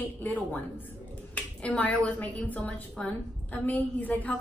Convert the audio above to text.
Little ones. And Mario was making so much fun of me. He's like, how